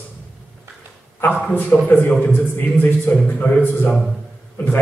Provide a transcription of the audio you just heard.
Achtlos stopft er sie auf dem Sitz neben sich zu einem Knäuel zusammen und